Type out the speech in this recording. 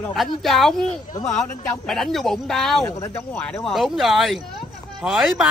Đánh trống. Đúng rồi, đánh trống. Mày đánh vô bụng tao. Đánh trống ngoài đúng không? Đúng rồi. Hỏi ba.